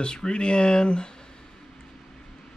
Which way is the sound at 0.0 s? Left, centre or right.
Left.